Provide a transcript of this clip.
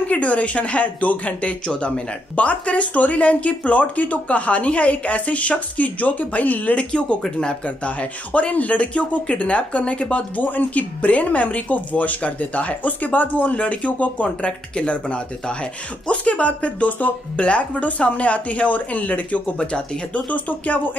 की ड्यूरेशन है 2 घंटे 14 मिनट। बात करें स्टोरी लाइन की, प्लॉट की, तो कहानी है एक ऐसे शख्स की जो कि भाई लड़कियों को किडनैप करता है और इन लड़कियों को किडनैप करने के बाद वो इनकी ब्रेन मेमोरी को वॉश कर देता है। उसके बाद वो उन लड़कियों को कॉन्ट्रैक्ट किलर बना देता है। उसके बाद फिर दोस्तों ब्लैक विडो सामने आती है और इन लड़कियों को बचाती है। तो दोस्तों क्या वो